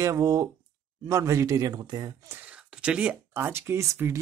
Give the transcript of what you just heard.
हैं वो non vegetarian होते हैं। तो चलिए आज के इस वीडियो।